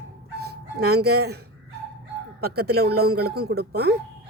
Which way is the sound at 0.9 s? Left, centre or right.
Right.